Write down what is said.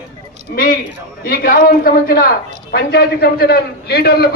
మీ ఈ గ్రామానికి సంబంధించిన పంచాయతీకి సంబంధించిన లీడర్లకు.